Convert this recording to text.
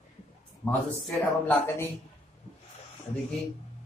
ꯃꯥꯁꯨ straight up ꯑꯃ ꯂꯥꯛꯀꯅꯤ. ꯑꯗꯒꯤ.